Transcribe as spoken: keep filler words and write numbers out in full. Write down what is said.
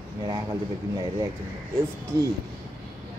मेरो आँखाले चाहिँ तिमीलाई हेरिरहेको छु। यसकी।